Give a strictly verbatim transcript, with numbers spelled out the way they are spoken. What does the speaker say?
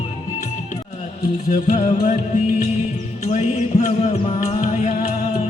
तुझ भवती वैभव माया.